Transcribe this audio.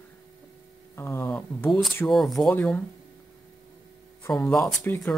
boost your volume from loudspeaker.